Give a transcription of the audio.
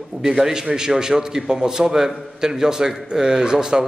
Ubiegaliśmy się o środki pomocowe. Ten wniosek został